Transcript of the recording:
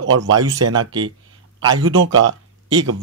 और वायुसेना के आयुधों का एक।